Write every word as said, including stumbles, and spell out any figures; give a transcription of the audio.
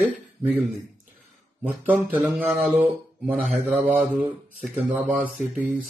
మిగిలింది. మొత్తం తెలంగాణలో మన హైదరాబాదు, సికింద్రాబాద్ సిటీ.